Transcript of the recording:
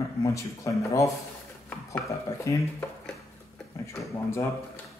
And once you've cleaned that off, pop that back in, make sure it lines up.